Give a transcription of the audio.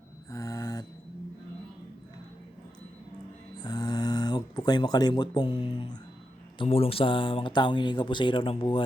At huwag po kayo makalimot pong tumulong sa mga taong iniga po sa hirap ng buhay.